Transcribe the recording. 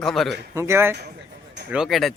ખબર હોય. શું કહેવાય? રોકેટ જ.